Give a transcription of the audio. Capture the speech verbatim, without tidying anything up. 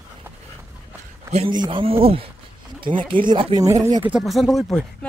Wendy, vamos. Tenés que ir de la primera ya. ¿Qué está pasando hoy, pues?